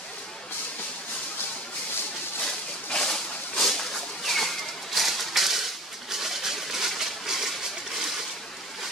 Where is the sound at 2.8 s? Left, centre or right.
Centre.